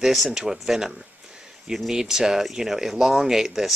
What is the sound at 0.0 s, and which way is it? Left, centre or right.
Speech, centre.